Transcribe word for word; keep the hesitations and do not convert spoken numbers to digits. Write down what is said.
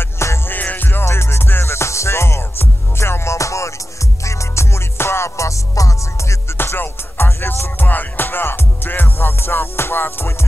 In your hand, you didn't stand a chance. Count my money, give me twenty-five by spots and get the dough. I hear somebody knock. Damn, how time flies when you.